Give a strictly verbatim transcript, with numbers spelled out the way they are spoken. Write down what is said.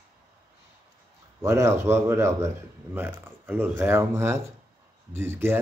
What else? What, what else? My, a lot of hair on my head. These.